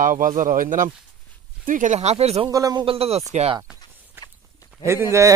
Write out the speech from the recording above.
বাজার হয় নাম। তুই খালি হাফের জঙ্গলে মঙ্গল যাস কে? সেদিন যে।